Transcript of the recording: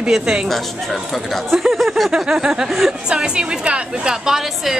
Be a thing. Fashion trend, polka dots. So I see we've got bodices.